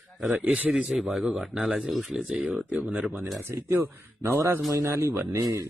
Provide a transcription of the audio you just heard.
र यसरी चाहिँ भएको घटनालाई चाहिँ उसले चाहिँ यो त्यो भनेर भनिरहेको छ। त्यो नवराज मैनाली भन्ने।